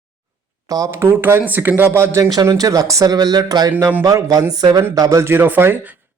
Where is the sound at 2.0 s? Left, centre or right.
Right.